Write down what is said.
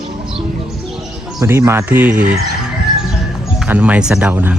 วันนี้มาที่ อนามัยสะเดานะ